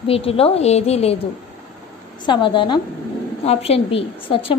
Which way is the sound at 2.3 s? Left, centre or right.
Centre.